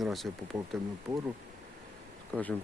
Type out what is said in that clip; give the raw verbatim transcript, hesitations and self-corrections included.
Раз я попав в темну пору, скажімо.